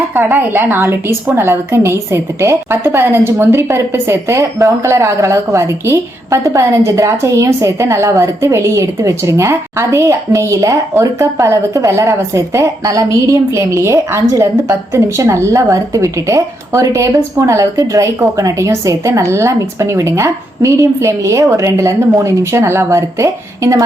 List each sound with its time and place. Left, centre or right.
0.1 s a woman's voice: right